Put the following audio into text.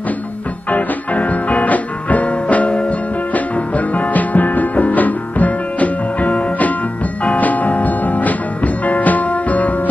(no speech)